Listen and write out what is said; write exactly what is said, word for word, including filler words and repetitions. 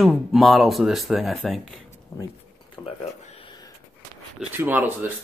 Two models of this thing, I think. Let me come back up. There's two models of this.